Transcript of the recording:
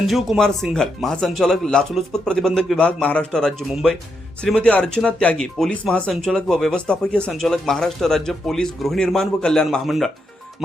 संजीव कुमार सिंघल, महासंचालक, लाचलुचपत प्रतिबंधक विभाग, महाराष्ट्र राज्य, मुंबई. श्रीमती अर्चना त्यागी, पोलीस महासंचालक व व्यवस्थापकीय संचालक, महाराष्ट्र राज्य पोलीस गृहनिर्माण व कल्याण महामंडळ.